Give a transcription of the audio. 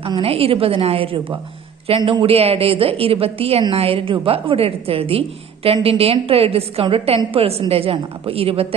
അങ്ങനെ 20,000 രൂപ. രണ്ടും കൂടി ആഡ് ചെയ്ത് 28,000 രൂപ ഇവിടെ എടുത്തെഴുതി. രണ്ടിന്റെയും ട്രേഡ് ഡിസ്കൗണ്ട് 10% ആണ്. അപ്പോൾ 28.